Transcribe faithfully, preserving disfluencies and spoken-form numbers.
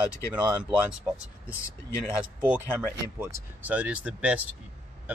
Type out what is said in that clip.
Uh, to keep an eye on blind spots. This unit has four camera inputs, so it is the best.